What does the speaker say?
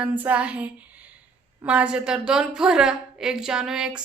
आहे. माझे तर दोन पोरं, एक जानू एक.